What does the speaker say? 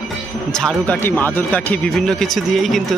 ঝাড়ু কাঠি, মাদুর কাঠি বিভিন্ন কিছু দিয়েই কিন্তু।